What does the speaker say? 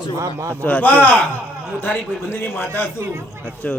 સાચું. બા, હું તારી ભાઈબંધની માતા છું. સાચું.